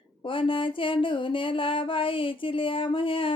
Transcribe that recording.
कोणा चेंडू नेला बाई चिलिया मह्या.